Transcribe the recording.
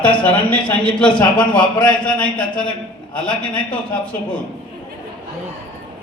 आता सरांनी सांगितलं साबण वापरायचा नाही, त्याचा आला की नाही तो साफसूफ होऊन.